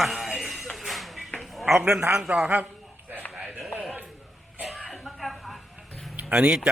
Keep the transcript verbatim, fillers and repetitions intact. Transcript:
ออกเดินทางต่อครับ อันนี้จะ